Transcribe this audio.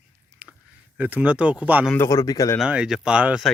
তোমরা তো খুব আনন্দ করো বিকালে না, এই যে পাহাড়।